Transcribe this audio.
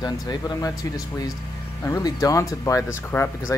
Done today, but I'm not too displeased. I'm really daunted by this crap because I